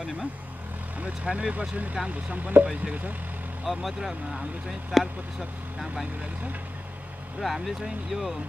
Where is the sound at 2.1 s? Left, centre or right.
Right.